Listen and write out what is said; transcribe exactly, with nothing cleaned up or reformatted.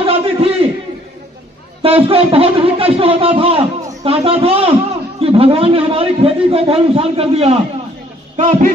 जाती थी तो उसको बहुत ही कष्ट होता था। कहता था कि भगवान ने हमारी खेती को बहुत नुकसान कर दिया। काफी।